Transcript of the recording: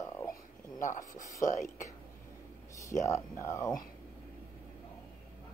And not for fake. Yeah, no.